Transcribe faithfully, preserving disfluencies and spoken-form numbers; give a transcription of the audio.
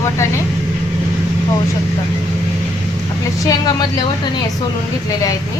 वाटाणे पाहू शकता, आपल्या शेंगामधले वाटाणे सोलून घेतलेले आहेत मी.